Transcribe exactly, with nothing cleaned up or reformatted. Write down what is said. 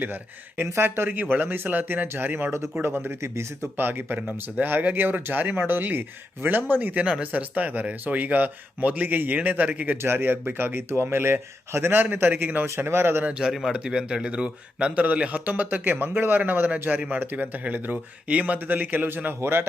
ಇದ್ದಾರೆ. ಇನ್ಫ್ಯಾಕ್ಟ್ ಅವರಿಗೆ ಒಳ ಮೀಸಲಾತಿನ ಜಾರಿ ಮಾಡೋದು ಕೂಡ ಒಂದು ರೀತಿ ಬಿಸಿ ತುಪ್ಪ ಆಗಿ ಪರಿಣಮಿಸಿದೆ. ಹಾಗಾಗಿ ಅವರು ಜಾರಿ ಮಾಡೋಲ್ಲಿ ವಿಳಂಬ ನೀತಿಯನ್ನು ಅನುಸರಿಸ್ತಾ ಇದ್ದಾರೆ. ಸೊ ಈಗ ಮೊದಲಿಗೆ ಏಳನೇ ತಾರೀಕಿಗೆ ಜಾರಿ ಆಗಬೇಕಾಗಿತ್ತು, ಆಮೇಲೆ ಹದಿನಾರನೇ ತಾರೀಕಿಗೆ ನಾವು ಶನಿವಾರ ಅದನ್ನು ಜಾರಿ ಮಾಡ್ತೀವಿ ಅಂತ ಹೇಳಿದ್ರು. ನಂತರದಲ್ಲಿ ಹತ್ತೊಂಬತ್ತಕ್ಕೆ ಮಂಗಳವಾರ ನಾವು ಅದನ್ನು ಜಾರಿ ಮಾಡ್ತೀವಿ ಅಂತ ಹೇಳಿದ್ರು. ಈ ಮಧ್ಯದಲ್ಲಿ ಕೆಲವು ಜನ ಹೋರಾಟ.